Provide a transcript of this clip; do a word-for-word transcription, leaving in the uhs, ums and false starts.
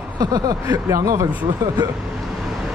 两个粉丝。